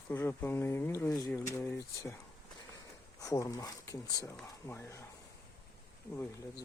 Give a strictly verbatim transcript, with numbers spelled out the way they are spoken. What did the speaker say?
Вже певною мірою з'являється форма кінцева майже. Вигляд.